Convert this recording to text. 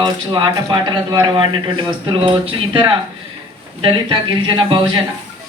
కావచ్చు, ఆటపాటల ద్వారా వాడినటువంటి వస్తువులు కావచ్చు, ఇతర దళిత, గిరిజన, బహుజన.